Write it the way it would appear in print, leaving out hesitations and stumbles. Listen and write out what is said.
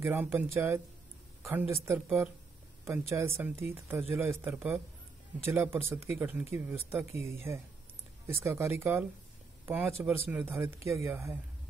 ग्राम पंचायत, खंड स्तर पर पंचायत समिति तथा जिला स्तर पर जिला परिषद के गठन की व्यवस्था की गई है। इसका कार्यकाल 5 वर्ष निर्धारित किया गया है।